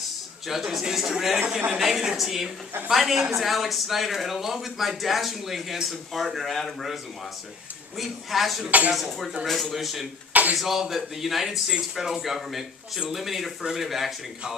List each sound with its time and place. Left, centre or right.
0.5 s a woman's voice: centre
8.0 s speech: centre
8.6 s speech: right
9.0 s speech: centre